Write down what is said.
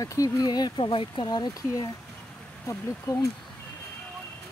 रखी हुई है, प्रोवाइड करा रखी है पब्लिक को।